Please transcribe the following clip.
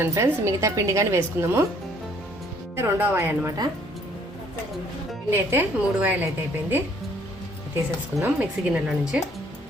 Friends, మిగతా పిండి కానీ వేసుకుందాము. రెండో వాయి అనమాట. పిండి అయితే 3 వాయిలు అయితే అయిపోయింది. తీసేసుకుందాం మిక్సీ గిన్నెలో నుంచి.